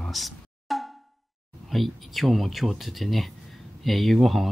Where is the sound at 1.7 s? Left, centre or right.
Centre.